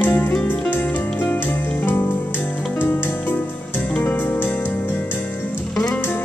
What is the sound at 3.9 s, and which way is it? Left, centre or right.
Music, left.